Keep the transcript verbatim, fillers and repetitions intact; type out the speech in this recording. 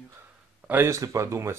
А если подумать.